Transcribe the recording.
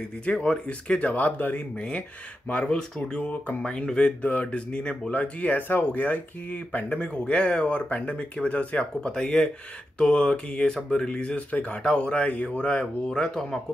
दीजिए। और इसके जवाबदारी में Marvel studio combined with Disney ने बोला जी ऐसा हो गया है कि पैंडमिक हो गया है और पैंडमिक की वजह से आपको पता ही है तो कि ये सब रिलीजेस पे घाटा हो रहा है, ये हो रहा है, वो हो रहा है, तो हम आपको